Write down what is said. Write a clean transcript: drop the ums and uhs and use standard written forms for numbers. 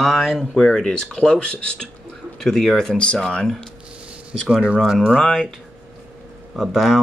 Line where it is closest to the Earth and Sun is going to run right about.